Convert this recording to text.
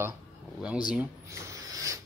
O leãozinho.